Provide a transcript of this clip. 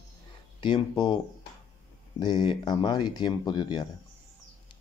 Tiempo de amar y tiempo de odiar.